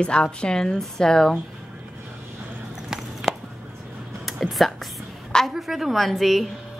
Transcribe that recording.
Options, so it sucks. I prefer the onesie.